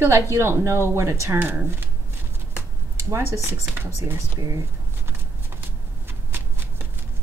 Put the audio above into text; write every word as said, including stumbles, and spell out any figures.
Feel like you don't know where to turn. Why is the Six of Cups here, Spirit?